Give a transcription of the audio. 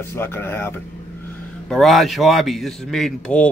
That's not going to happen. Mirage Hobby. This is made in Poland.